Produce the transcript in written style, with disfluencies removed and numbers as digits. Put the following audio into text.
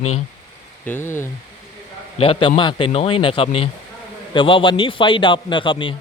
นี่ แล้วแต่มากแต่น้อยนะครับนี่ แต่ว่าวันนี้ไฟดับนะครับนี่